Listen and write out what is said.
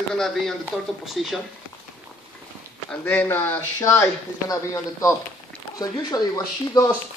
Is gonna be on the turtle position, and then Shy is gonna be on the top. So usually what she does